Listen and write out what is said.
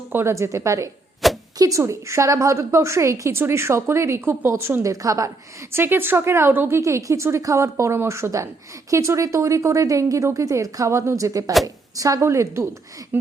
করা যেতে পারে। খিচুড়ি সারা ভারতবর্ষে এই খিচুড়ি সকলেরই খুব পছন্দের খাবার। চিকিৎসকেরাও রোগীকে খিচুড়ি খাওয়ার পরামর্শ দেন। খিচুড়ি তৈরি করে ডেঙ্গি রোগীদের খাওয়ানো যেতে পারে। ছাগলের দুধ।